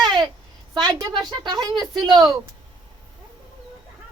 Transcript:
চারটে পাঁচটা টাইম ছিল।